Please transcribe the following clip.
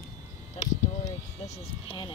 That's Dory. This is Panic.